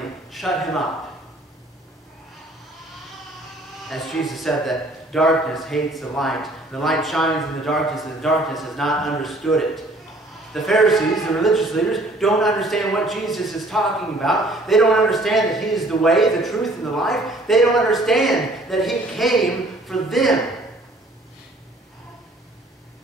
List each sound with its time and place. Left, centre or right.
0.3 s speech: centre
3.9 s a man's voice: centre